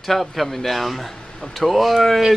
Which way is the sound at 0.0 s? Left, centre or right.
Centre.